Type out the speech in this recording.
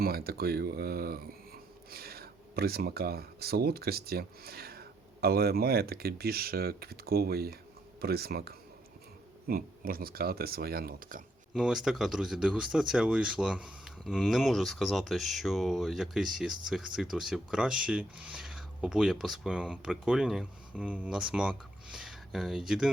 Має такої присмака солодкості, але має такий більш квітковий присмак. Ну, можна сказати, своя нотка. Ну, ось така, друзі, дегустація вийшла. Не можу сказати, що якийсь із цих цитрусів кращий. Обоє по-своєму прикольні на смак. Єдине,